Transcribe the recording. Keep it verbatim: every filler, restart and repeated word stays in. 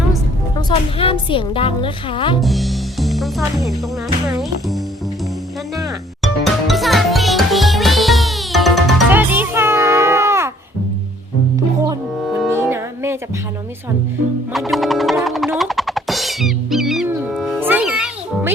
น้องซอนห้ามเสียงดังนะคะ น้องซอนเห็นตรงนั้นไหม นั่นน่ะ ซอนฟิงทีวี สวัสดีค่ะ ทุกคนวันนี้นะ แม่จะพาน้องมิซอนมาดูรังนกอืมซึ่งไม่